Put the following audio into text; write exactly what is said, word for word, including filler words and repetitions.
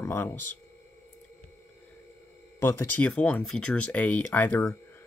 Models. But the T F one features a either